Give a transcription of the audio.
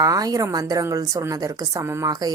1000 மந்திரங்கள் சொன்னதற்கு சமமாக.